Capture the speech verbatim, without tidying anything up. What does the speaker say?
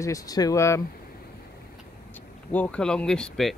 Is to um, walk along this bit.